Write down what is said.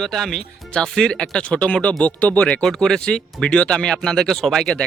ভিডিওতে আমি চাষির একটা ছোটো মোটো বক্তব্য রেকর্ড করেছি। ভিডিওতে আমি আপনাদেরকে সবাইকে।